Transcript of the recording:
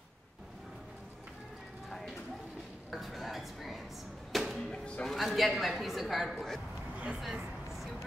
Tired. For that experience. I'm getting my piece of cardboard. This is super.